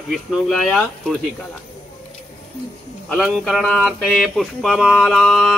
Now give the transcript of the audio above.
विष्णुलाया तुळसी काला। अलंकरणार्थे पुष्पमाला।